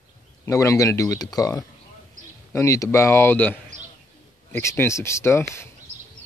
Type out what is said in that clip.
Know what I'm gonna do with the car. No need to buy all the expensive stuff.